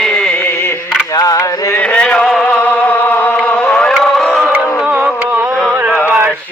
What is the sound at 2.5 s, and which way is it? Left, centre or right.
Music, left.